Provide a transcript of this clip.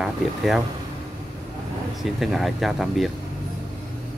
Tiếp theo. Xin thân ái chào tạm biệt.